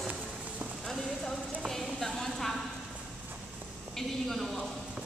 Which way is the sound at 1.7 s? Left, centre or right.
Centre.